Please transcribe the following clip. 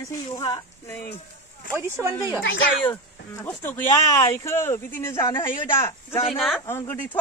इयावहा नै। अ इदि सोबानो जायो? जायो, खस्थ' गैया, इखो बिदिनो जानो हायो दा। गोदै ना? गोदैथ'।